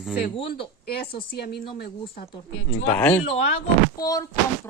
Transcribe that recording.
Segundo, eso sí, a mí no me gusta tortilla. Yo aquí lo hago por compromiso.